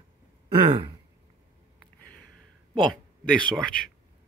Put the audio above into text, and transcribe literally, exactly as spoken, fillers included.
Bom, dei sorte.